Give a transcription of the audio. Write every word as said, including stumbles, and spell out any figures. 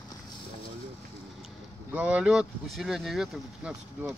Гололед, усиление ветра до пятнадцати двадцати.